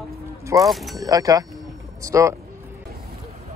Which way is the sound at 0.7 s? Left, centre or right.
Centre.